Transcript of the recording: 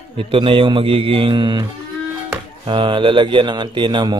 Ito na yung magiging lalagyan ng antenna mo.